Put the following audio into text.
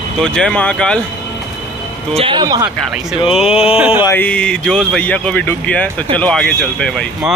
तो जय महाकाल। तो जय महाकाल। ओ भाई जोश भैया को भी डूब गया है, तो चलो आगे चलते हैं भाई।